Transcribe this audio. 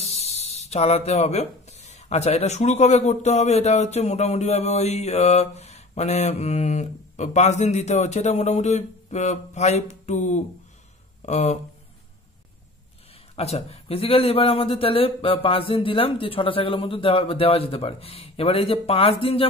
চালাতে হবে। আচ্ছা, এটা শুরু কবে করতে হবে? এটা হচ্ছে মোটামুটিভাবে ওই মানে 5 দিন দিতে হচ্ছে। এটা মোটামুটি ওই 5 টু, আচ্ছা, বেসিক্যালি এবার আমাদের তাহলে 5 দিন দিলাম যে 6টা সাইকেলের মধ্যে দেওয়া যেতে পারে। এবার এই যে 5 দিন যে।